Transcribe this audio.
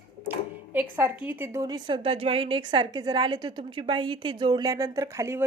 एकसारखी इथे दोन्ही सुद्धा जॉईंट एकसारखे जर आले तर तुमची बाही इथे जोडल्यानंतर खाली.